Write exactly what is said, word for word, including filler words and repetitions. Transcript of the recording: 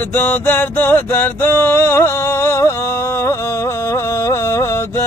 Derdo derdo derdo.